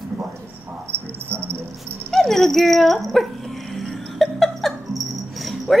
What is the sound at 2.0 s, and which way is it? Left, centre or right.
Speech, centre.